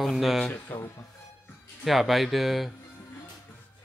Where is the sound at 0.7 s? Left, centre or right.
Left.